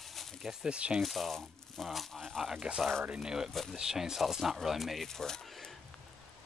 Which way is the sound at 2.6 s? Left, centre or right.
Right.